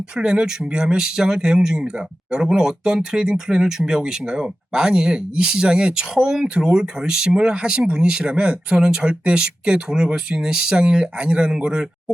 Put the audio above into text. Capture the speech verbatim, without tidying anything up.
플랜을 준비하며 시장을 대응 중입니다. 여러분은 어떤 trading plan을 준비하고 계신가요? 만일 이 시장에 처음 들어올 결심을 하신 분이시라면 우선은 절대 쉽게 돈을 벌 수 있는 시장이 아니라는 것을 꼭.